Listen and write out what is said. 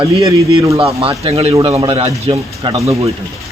വലിയ രീതിയിലുള്ള മാറ്റങ്ങളിലൂടെ നമ്മുടെ രാജ്യം കടന്നുപോയിട്ടുണ്ട്.